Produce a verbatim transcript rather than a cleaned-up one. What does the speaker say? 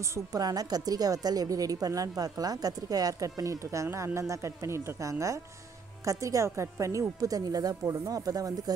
சூப்பரான கத்திரிக்காய் வத்தல் எப்படி ரெடி பண்ணலான்னு பார்க்கலாம். கத்திரிக்காய் யார் கட் பண்ணிகிட்டு இருக்காங்கன்னா அண்ணன் தான் கட் பண்ணிகிட்டு இருக்காங்க. கத்திரிக்காவை கட் பண்ணி உப்பு தண்ணியில் தான் போடணும். அப்போ தான் வந்து.